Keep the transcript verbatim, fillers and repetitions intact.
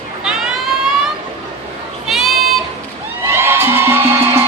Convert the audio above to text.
สาม สี่